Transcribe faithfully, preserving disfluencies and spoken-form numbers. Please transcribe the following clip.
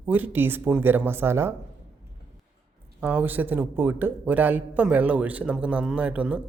ഒരു ടീസ്പൂൺ ഗരം മസാല, ആവശ്യത്തിന് ഉപ്പ് ഇട്ട് ഒരല്പം വെള്ളം ഒഴിച്ച് നമുക്ക് നന്നായിട്ടൊന്ന്.